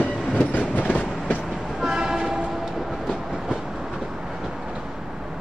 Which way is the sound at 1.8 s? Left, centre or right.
Centre.